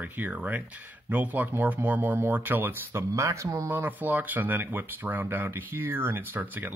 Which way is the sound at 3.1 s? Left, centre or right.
Right.